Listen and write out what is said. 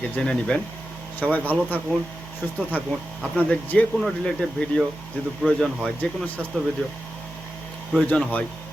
জেনে নেবেন। সবাই ভালো থাকুন, সুস্থ থাকুন। আপনাদের যে কোনো রিলেটিভ ভিডিও যদি প্রয়োজন হয়, যে কোনো স্বাস্থ্য ভিডিও প্রয়োজন হয়।